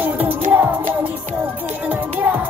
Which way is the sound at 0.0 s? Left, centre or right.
Right.